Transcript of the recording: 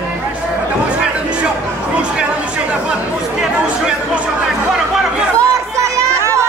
Bota a mão esquerda no chão, mão esquerda no chão, levanta, mão esquerda no chão, bora, bora, bora. Força, Iago!